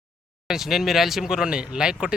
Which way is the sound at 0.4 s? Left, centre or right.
Centre.